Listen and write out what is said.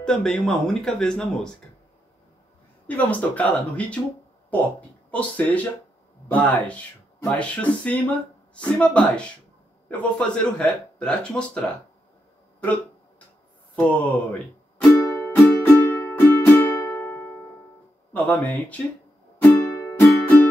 Também uma única vez na música. E vamos tocá-la no ritmo pop, ou seja, baixo, baixo, cima, cima, baixo. Eu vou fazer o ré para te mostrar. Pronto. Foi. Novamente.